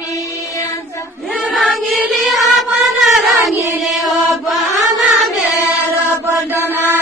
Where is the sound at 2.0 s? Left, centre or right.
Centre.